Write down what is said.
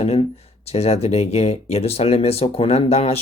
제자들에게 예루살렘에서 고난당하실